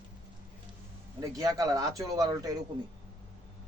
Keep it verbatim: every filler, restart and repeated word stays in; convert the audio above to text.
মানে ঘিয়া কালার, আঁচল ওভারঅলটা এরকমই।